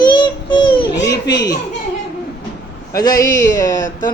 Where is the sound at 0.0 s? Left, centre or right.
Centre.